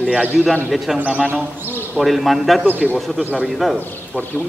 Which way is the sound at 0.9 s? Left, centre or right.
Right.